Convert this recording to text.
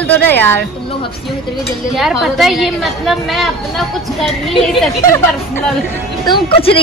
दो ना यार। तुम लोग हफ्तियों की तरीके जल्दी यार पता है ये मतलब मैं अपना कुछ कर ही नहीं सकती पर्सनल। तुम कुछ नहीं।